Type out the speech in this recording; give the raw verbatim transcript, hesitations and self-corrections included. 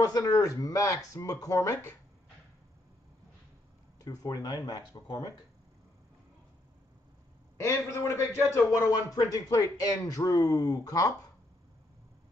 Senators, Max McCormick. two forty-nine, Max McCormick. And for the Winnipeg Jets, a one oh one printing plate, Andrew Copp.